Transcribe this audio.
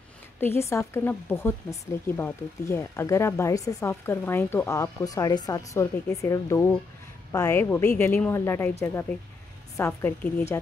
तो ये साफ़ करना बहुत मसले की बात होती है। अगर आप बाहर से साफ़ करवाएं तो आपको 750 रुपये के सिर्फ 2 पाए, वो भी गली मोहल्ला टाइप जगह पे साफ़ करके दिए जाते।